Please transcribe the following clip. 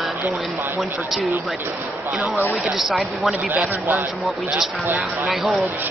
going 1 for 2, but you know, or we could decide we want to be better and learn from what we just found out. And I hope